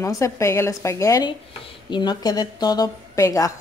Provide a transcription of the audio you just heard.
No se pegue el espagueti y no quede todo pegajoso.